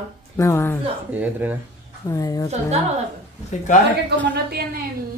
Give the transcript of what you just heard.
No va. No. Sí, otro no. Ay, otro. Soltalo. Se cae. Porque como no tiene el...